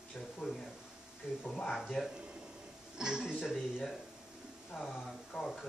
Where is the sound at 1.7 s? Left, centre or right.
Centre.